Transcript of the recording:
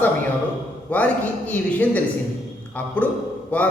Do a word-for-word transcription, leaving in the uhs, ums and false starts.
సమయంలో వారికి ఈ విషయం తెలిసింది. అప్పుడు వారు.